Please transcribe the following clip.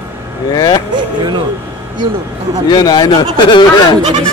Yeah. You know. You know. You know, I know.